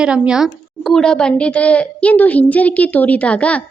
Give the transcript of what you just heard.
ರಮ್ಯಾ ಕೂಡ ಬಂದಿದ್ರೆ ಎಂದು ಹಿಂಜರಿಕೆ ತೋರಿದಾಗ.